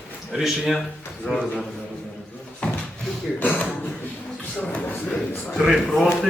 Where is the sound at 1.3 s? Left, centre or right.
Centre.